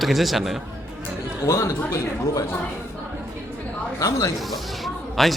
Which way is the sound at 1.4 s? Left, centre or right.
Left.